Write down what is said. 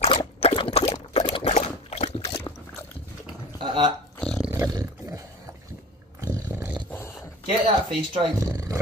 Get that face dried.